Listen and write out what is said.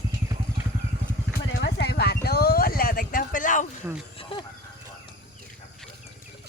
บ่ได้มาใส่บาตรโดนแล้วแต่ไปเล่า